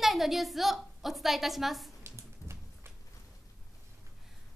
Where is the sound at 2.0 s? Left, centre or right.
Right.